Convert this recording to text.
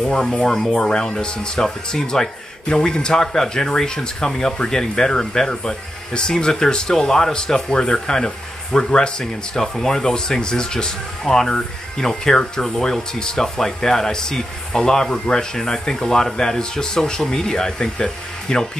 More and more and more around us and stuff. It seems like, you know, we can talk about generations coming up are getting better and better, but it seems that there's still a lot of stuff where they're kind of regressing and stuff. And one of those things is just honor, you know, character, loyalty, stuff like that. I see a lot of regression, and I think a lot of that is just social media. I think that, you know,